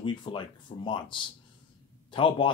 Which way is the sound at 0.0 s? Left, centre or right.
Left.